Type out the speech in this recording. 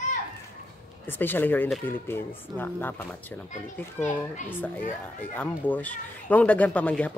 Especially here in the Philippines nga napamatyo ng politiko, isa ay ambush. Ngong daghan pa man gihapon.